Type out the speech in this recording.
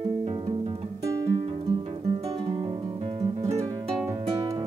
(no speech)